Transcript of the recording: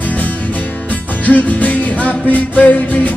I could be happy, baby.